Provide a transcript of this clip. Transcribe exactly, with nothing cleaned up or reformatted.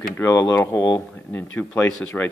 Can drill a little hole in two places right.